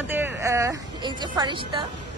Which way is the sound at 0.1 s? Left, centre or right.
Centre.